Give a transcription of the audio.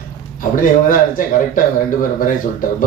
அப்படின்னு இவங்க தான் நினச்சேன். கரெக்டாக இவங்க ரெண்டு பேரும் பேரையும் சொல்லிட்டார். ரொம்ப.